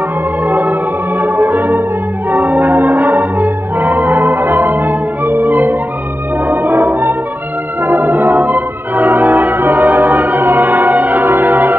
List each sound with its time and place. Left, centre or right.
0.5 s music: right
7.8 s organ: right